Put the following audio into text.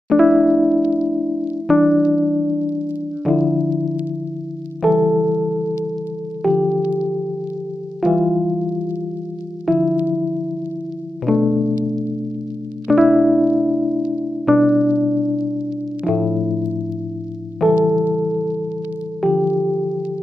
(no speech)